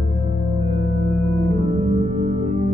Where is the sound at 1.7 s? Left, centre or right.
Right.